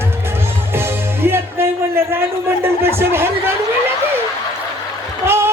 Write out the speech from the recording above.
येत नाही म्हणलं, रानू मंडल पेक्षा भारी गाणं म्हणलं की.